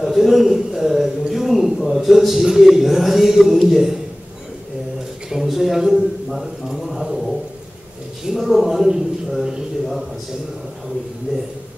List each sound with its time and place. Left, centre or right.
0.0 s a man's voice: centre
5.3 s a man's voice: centre